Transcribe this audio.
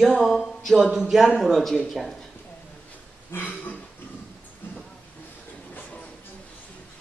یا جادوگر مراجعه کردن.